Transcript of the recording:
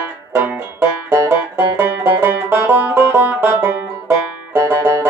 (no speech)